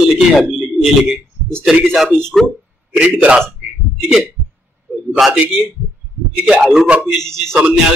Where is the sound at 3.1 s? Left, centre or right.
Right.